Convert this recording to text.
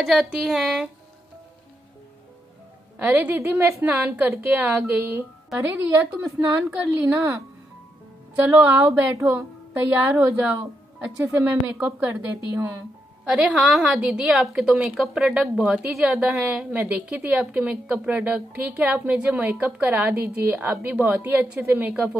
जाती हैं। अरे दीदी मैं स्नान करके आ गई। अरे रिया तुम स्नान कर ली ना, चलो आओ बैठो, तैयार हो जाओ, अच्छे से मैं मेकअप कर देती हूँ। अरे हाँ हाँ दीदी, आपके तो मेकअप प्रोडक्ट बहुत ही ज़्यादा हैं, मैं देखी थी आपके मेकअप प्रोडक्ट। ठीक है, आप मुझे मेकअप करा दीजिए, आप भी बहुत ही अच्छे से मेकअप।